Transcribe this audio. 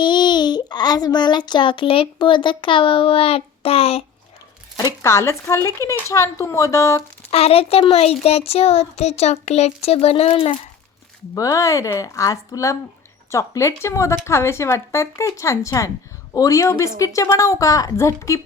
आज मला चॉकलेट मोदक खावा वाटताय. अरे, कालच खाल्ले की नाही छान तू मोदक? अरे, ते मैद्याचे होते, चॉकलेटचे बनव ना. बर, आज तुला चॉकलेटचे मोदक खावेसे वाटतायत काय छान छान? ओरिओ बिस्किटचे बनवू का? झटकी.